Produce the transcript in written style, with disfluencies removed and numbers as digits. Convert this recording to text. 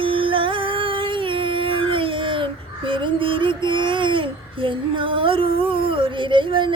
ஏழையேன் பிரிந்திருக்கேன் என்னாரூர் இறைவன்.